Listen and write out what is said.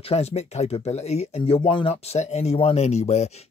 transmit capability, and you won't upset anyone anywhere.